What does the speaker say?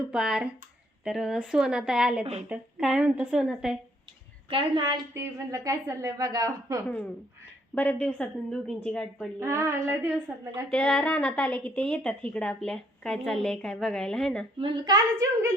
दुपार. तर सोनाताई आल्या इथं. काय म्हणता सोनाताई? काय नाही आलती, म्हणलं काय चाललंय बघा. बऱ्याच दिवसातून दोघींची गाठ पडली. हा, लय दिवसात. ते रानात आले की ते येतात इकडं आपल्या, काय चाललंय काय बघायला, है ना? म्हणलं कालच येऊन गेली.